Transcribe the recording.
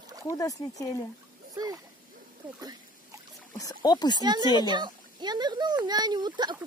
Куда слетели? С опы слетели. Я нырнул, у меня они вот так вот.